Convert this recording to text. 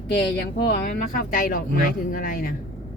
แก่อย่างพ่อมันไม่เข้าใจหรอกหมายถึงอะไรนะ